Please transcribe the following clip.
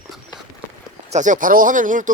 자, 제가 바로 화면에 눈을.